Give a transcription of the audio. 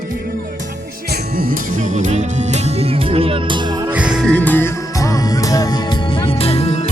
두드리며 흐느끼는.